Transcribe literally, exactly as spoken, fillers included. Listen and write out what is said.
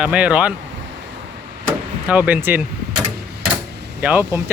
ไม่ร้อน เท่าเบนซิน เดี๋ยวผมจะ